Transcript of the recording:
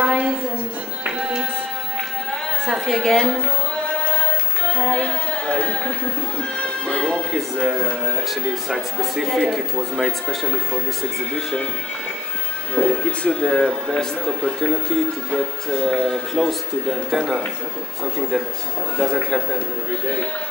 Eyes and meet Tsafi again. Hi. Hi. My work is actually site-specific. It was made specially for this exhibition. It gives you the best opportunity to get close to the antenna, something that doesn't happen every day.